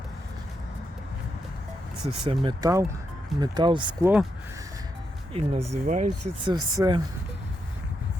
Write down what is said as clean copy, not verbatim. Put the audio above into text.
Це все метал, метал, скло. І називається це все.